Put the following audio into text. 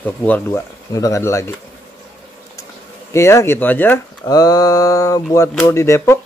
Tuh keluar dua. Ini udah nggak ada lagi. Oke ya, gitu aja. Buat bro di Depok.